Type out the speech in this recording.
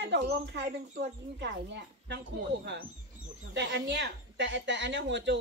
ตกลงใครเป็นตัวกินไก่เนี่ย ทั้งคู่ค่ะ แต่อันเนี้ยแต่อันเนี้ยหัวโจ